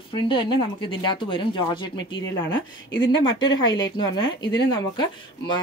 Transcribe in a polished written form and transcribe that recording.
Print തന്നെ നമുക്ക് ഇതിന്റെ അകത്ത് വരും. ജോർജറ്റ് മെറ്റീരിയൽ ആണ്. ഇതിന്റെ മറ്റൊരു ഹൈലൈറ്റ് എന്ന് പറഞ്ഞാൽ ഇതിന് നമുക്ക്